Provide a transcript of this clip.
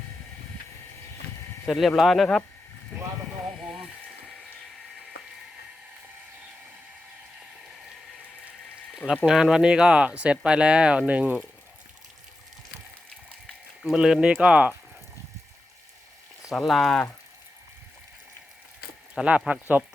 เสร็จเรียบร้อยนะครับ รับงานวันนี้ก็เสร็จไปแล้วหนึ่ง เมื่อลืนนี้ก็ ศาลา พักศพ